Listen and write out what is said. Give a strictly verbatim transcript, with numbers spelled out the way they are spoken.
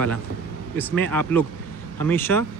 वाला, इसमें आप लोग हमेशा।